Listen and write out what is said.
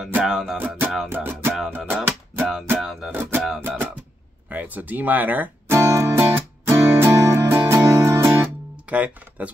Down, down, down, down, down, down, up, down, down, down, down, down, up. All right, so D minor. Okay, that's